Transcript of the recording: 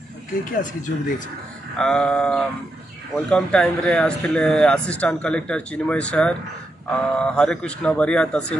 କିଏ କିଏ ଆସିକି ଯୋଗ ଦେଇଛନ୍ତି? Welcome ଟାଇମ୍ରେ ଆସିଥିଲେ assistant collector Chinmay sir, Harekrushna Baria ତହସିଲ।